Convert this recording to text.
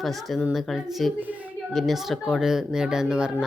First നിന്ന് കളിച്ച് Guinness record നേടുക എന്ന് പറഞ്ഞാൽ.